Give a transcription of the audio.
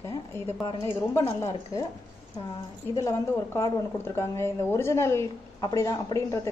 இது பாருங்கள், இது ரொம்ப நல்லா இருக்குது. இதில் வந்து ஒரு கார்டு ஒன்று கொடுத்துருக்காங்க. இந்த ஒரிஜினல் அப்படி தான் அப்படின்றதுக்கு.